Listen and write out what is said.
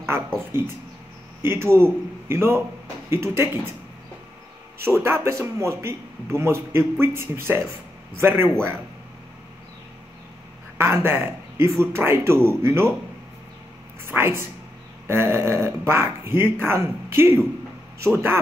out of it, it will take it. So that person must equip himself very well. And if you try to fight back, he can kill you. So that